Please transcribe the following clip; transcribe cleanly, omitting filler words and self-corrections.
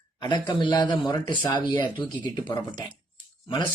அடக்கமில்லாத முரட்டு சாவிய தூக்கிக்கிட்டு புறப்பட்டேன். மனசு.